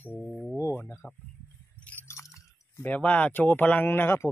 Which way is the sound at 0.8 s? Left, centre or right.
Left.